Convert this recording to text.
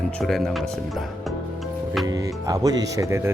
연출해 놓은 것 같습니다. 우리 아버지 세대들.